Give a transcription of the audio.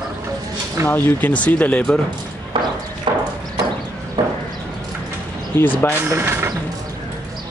Now you can see the labor. He is binding.